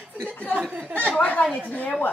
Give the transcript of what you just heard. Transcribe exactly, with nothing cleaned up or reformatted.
Wakanye ekinyeebwa.